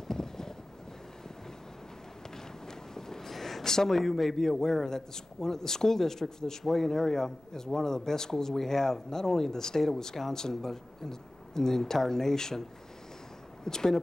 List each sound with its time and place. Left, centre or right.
0.1 s vehicle: centre
2.3 s a sound: centre
3.7 s a man's voice: centre
13.7 s speech: centre